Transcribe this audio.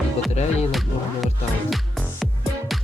І батареї напруга не верталася.